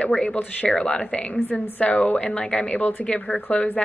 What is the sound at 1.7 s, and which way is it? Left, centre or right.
A woman's voice, left.